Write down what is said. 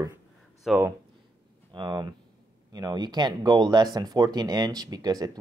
So you know, you can't go less than 14 inch because it